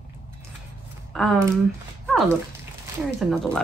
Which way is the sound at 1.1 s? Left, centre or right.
Centre.